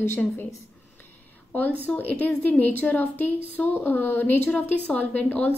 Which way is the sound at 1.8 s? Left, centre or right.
Left.